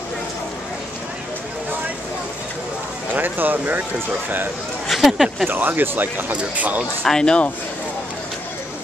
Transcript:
And I thought Americans were fat. The dog is like 100 pounds. I know.